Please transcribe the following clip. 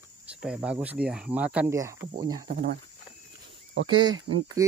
Supaya bagus dia, makan dia pupuknya teman-teman. Oke, mungkin.